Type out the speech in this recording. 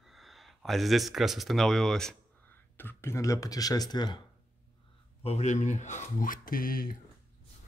А здесь как раз устанавливалась турбина для путешествия во времени. Ух ты!